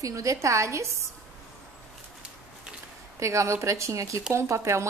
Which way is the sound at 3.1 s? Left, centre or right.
Right.